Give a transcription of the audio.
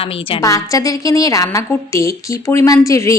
আমি জানি। বাচ্চাদেরকে নিয়ে রান্না করতে কি পরিমাণ যে।